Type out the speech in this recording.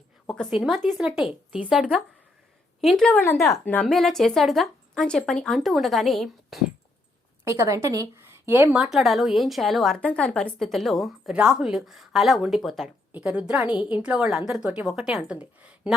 ఒక సినిమా తీసినట్టే తీశాడుగా, ఇంట్లో వాళ్ళందా నమ్మేలా చేశాడుగా అని చెప్పని అంటూ ఉండగానే ఇక వెంటనే ఏం మాట్లాడాలో ఏం చేయాలో అర్థం కాని పరిస్థితుల్లో రాహుల్ అలా ఉండిపోతాడు. ఇక రుద్రాణి ఇంట్లో వాళ్ళందరితోటి ఒకటే అంటుంది.